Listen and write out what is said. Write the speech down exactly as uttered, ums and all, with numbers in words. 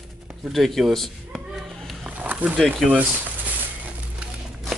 Ridiculous. Ridiculous.